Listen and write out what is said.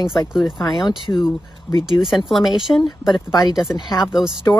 Things like glutathione to reduce inflammation, but if the body doesn't have those stored,